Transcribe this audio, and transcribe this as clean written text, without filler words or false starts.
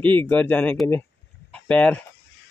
कि घर जाने के लिए पैर।